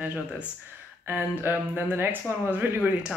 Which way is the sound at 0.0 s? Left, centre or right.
Centre.